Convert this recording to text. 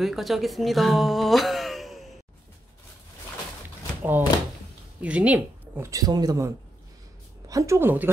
여기까지 하겠습니다. 유리님, 죄송합니다만 한쪽은 어디가?